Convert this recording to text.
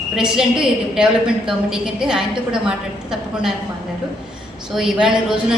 President development కమిటీకి అంటే ఆయనతో కూడా మాట్లాడితే తప్పకుండా అన్నారు. సో ఇవాళ రోజున.